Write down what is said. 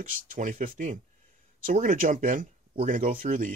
2015. So we're going to jump in. We're going to go through the